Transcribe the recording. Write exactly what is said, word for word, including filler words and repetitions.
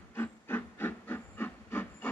(no speech)